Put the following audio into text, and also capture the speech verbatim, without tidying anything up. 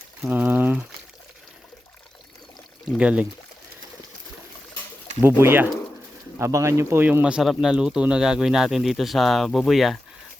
Ah, galing. Bubuya. Abangan nyo po yung masarap na luto na gagawin natin dito sa Bubuya.